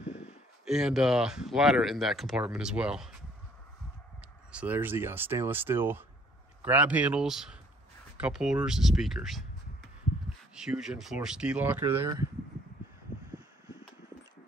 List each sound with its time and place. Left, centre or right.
0.0 s a sound: centre
0.7 s speech: centre
4.5 s speech: centre
10.5 s speech: centre